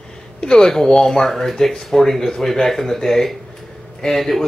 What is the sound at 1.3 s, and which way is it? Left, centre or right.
Speech, centre.